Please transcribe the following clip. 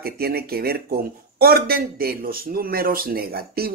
Que tiene que ver con orden de los números negativos.